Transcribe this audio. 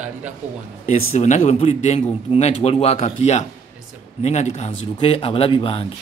Essebo, nange bwe mpulidde nga nti waliwo akapya, naye nga nti kanziruke abalabi bange.